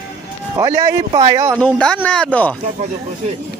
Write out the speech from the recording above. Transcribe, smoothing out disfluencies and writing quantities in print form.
Olha aí, pai, ó, não dá nada, ó. Sabe fazer o crochê?